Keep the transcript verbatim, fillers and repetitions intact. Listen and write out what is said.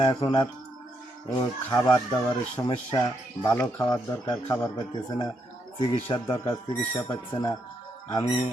এখন আর ও খাবার দাবারের সমস্যা, ভালো খাবার দরকার, খাবার পাইতেছে না, চিকিৎসার দরকার, চিকিৎসা পাচ্ছে না। আমি।